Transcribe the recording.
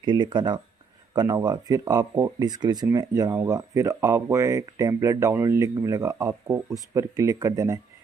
Click करना होगा। फिर आपको डिस्क्रिप्शन में जाना होगा। फिर आपको एक template download link मिलेगा, आपको उस पर क्लिक कर देना है।